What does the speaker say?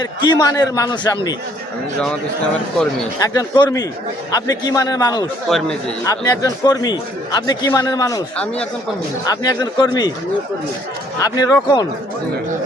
কি মানের মানুষ আপনি? আমি জামাত ইসলামের কর্মী। একজন কর্মী। আপনি কি মানের মানুষ? কর্মী জি। আপনি একজন কর্মী। আপনি কি মানের মানুষ? আমি একজন কর্মী। আপনি একজন কর্মী। আপনি রোকন।